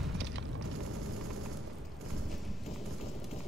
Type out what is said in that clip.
(no speech)